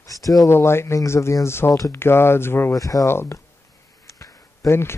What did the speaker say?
Still the lightnings of the insulted gods were withheld. Then.